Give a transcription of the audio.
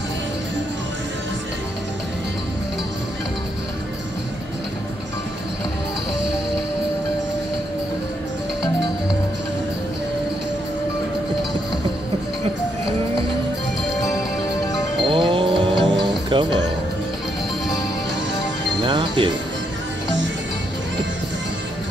Oh, come on. Now hit it.